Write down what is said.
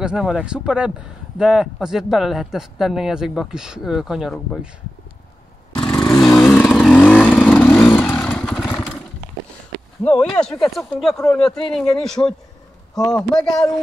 Ez nem a legszuperebb, de azért bele lehet tenni ezekbe a kis kanyarokba is. No, ilyesmiket szoktunk gyakorolni a tréningen is, hogy ha megállunk,